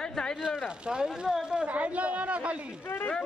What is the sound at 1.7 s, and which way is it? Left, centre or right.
Speech, right.